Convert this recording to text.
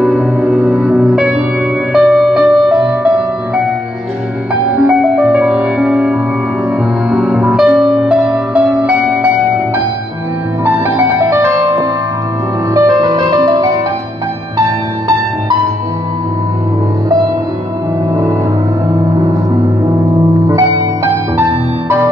(no speech)